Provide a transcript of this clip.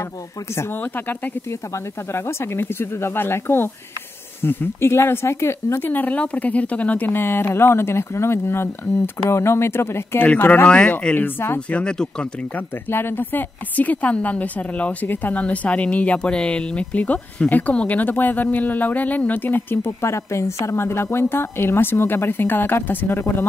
Porque si muevo esta carta es que estoy destapando esta otra cosa que necesito taparla. Es como... Y claro, sabes que no tiene reloj, porque es cierto que no tiene reloj, no tienes cronómetro, pero es que el crono es en función de tus contrincantes. Claro, entonces sí que están dando ese reloj, sí que están dando esa arenilla por el... ¿Me explico? Es como que no te puedes dormir en los laureles, no tienes tiempo para pensar más de la cuenta. El máximo que aparece en cada carta, si no recuerdo mal,